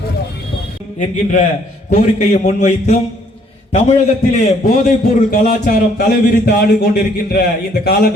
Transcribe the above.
என்கின்ற கோரிக்கையை முன்வைத்தும், தமிழகத்திலே போதைப் பொருள் கலாச்சாரம் தலைவிரித்து ஆடிக்கொண்டிருக்கின்ற இந்த கால.